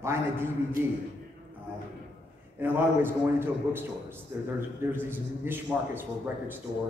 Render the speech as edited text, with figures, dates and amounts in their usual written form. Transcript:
Buying a DVD. In a lot of ways, going into a bookstores. There's these niche markets for record stores.